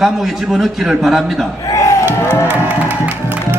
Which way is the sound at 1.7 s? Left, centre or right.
Left.